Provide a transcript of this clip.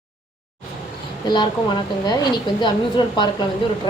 எல்லாருக்கும் வணக்கங்க. இன்றைக்கி வந்து அம்யூஸ்மெண்ட் பார்க்கில் வந்து ஒரு